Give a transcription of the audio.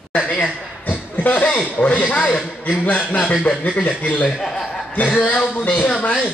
แบบนี้ไง เฮ้ยไม่ใช่ กินหน้าเป็นแบบนี้ก็อย่ากินเลย กินแล้วมึงเชื่อไหม